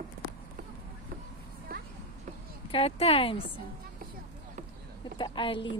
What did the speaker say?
Катаемся. Это Алина.